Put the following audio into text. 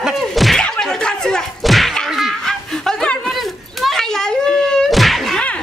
खसुआ।